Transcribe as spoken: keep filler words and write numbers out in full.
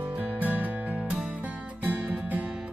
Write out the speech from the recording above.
(no speech)